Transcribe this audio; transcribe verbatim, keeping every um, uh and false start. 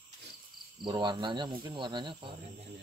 Berwarnanya mungkin warnanya apa?